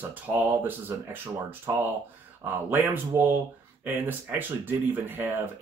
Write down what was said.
A tall, this is an extra large tall, lambswool, and this actually did even have